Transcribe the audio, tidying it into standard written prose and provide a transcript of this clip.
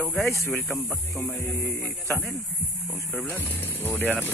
Hello guys, welcome back to my channel, Kongster Vlog. So diyan na.